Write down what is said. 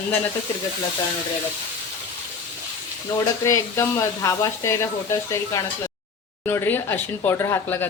ಚಂದನತ ತಿರ್ಗಸ್ಲತ್ತ ನೋಡ್ರಿ. ಅದಕ್ಕೆ ನೋಡಕ್ರೆ ಎಕ್ದಮ್ ಧಾಬಾ style, hotel style ಕಾಣಿಸ್ಲ ನೋಡ್ರಿ. ಅರ್ಶಿನ ಪೌಡರ್ ಹಾಕ್ಲಾಗ.